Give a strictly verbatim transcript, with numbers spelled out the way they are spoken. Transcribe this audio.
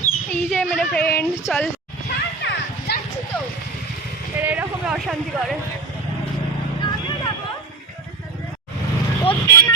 এই যে মেরে ফ্রেন্ড, চল। যাচ্ছি তো। এরা এরকমই অশান্তি করে। আমিও যাবো।